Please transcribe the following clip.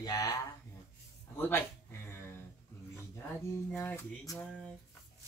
Ya. Amoy bay.